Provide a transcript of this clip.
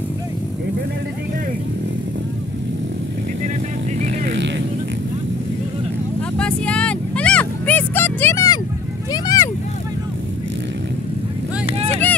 Apas yan. Hala! Biskot! Jiman! Jiman! Sige!